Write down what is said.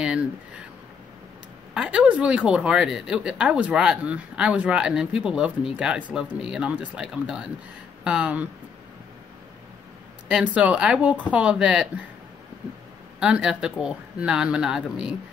And it was really cold-hearted. I was rotten. I was rotten, and people loved me. Guys loved me, and I'm just like, I'm done. And so I will call that unethical nonmonogamy.